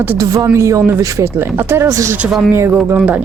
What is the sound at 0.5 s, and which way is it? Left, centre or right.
Speech, right.